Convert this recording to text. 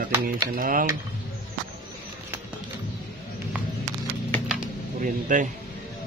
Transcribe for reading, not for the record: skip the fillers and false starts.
Natin ngayon siya ng kuryente.